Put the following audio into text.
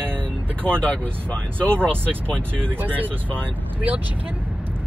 And the corn dog was fine. So overall 6.2, the experience was fine. Real chicken?